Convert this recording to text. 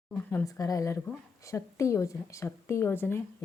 ನಮಸ್ಕಾರ ಎಲ್ಲರಿಗೂ. ಶಕ್ತಿ ಯೋಜನೆ.